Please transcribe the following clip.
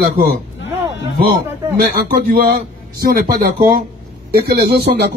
D'accord. Bon, mais en Côte d'Ivoire, si on n'est pas d'accord et que les autres sont d'accord,